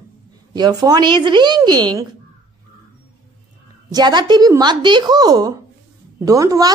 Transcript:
Your phone is ringing. ज्यादा TV मत देखो। Don't watch.